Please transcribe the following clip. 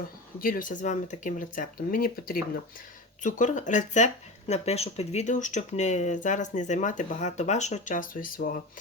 Ділюся з вами таким рецептом. Мені потрібно цукор, рецепт напишу під відео, щоб зараз не займати багато вашого часу і свого.